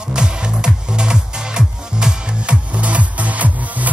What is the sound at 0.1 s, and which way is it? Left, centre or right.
Music, right.